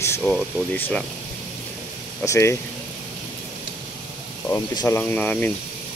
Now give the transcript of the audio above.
O 2 days lang. Kasi paumpisa lang namin.